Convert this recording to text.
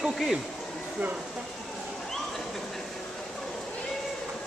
זיקוקים.